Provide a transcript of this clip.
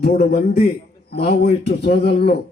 3 మంది మావోయిస్టు సోదరులను.